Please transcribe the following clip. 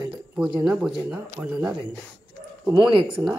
2, 0னா 0 தான், 1னா 2. இப்போ 3 எக்ஸ்னா.